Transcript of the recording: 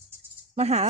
มาหา